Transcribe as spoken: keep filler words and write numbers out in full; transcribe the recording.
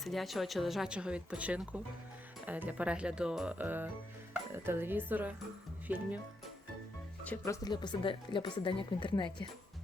Сидячого чи лежачого відпочинку, е, для перегляду е, телевізора, фільмів чи просто для посиде- для посиденьок в інтернеті.